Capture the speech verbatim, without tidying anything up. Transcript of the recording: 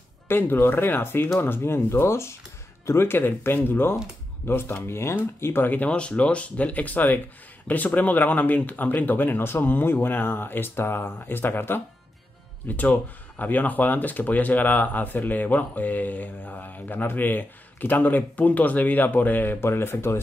Péndulo Renacido, nos vienen dos. Trueque del Péndulo, dos también. Y por aquí tenemos los del Extra Deck. Rey Supremo, Dragón Hambriento Venenoso, muy buena esta, esta carta. De hecho, había una jugada antes que podías llegar a hacerle, bueno, eh, a ganarle, quitándole puntos de vida por, eh, por el efecto de